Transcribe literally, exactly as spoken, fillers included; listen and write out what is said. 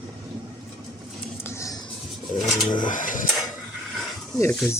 Е, Якась.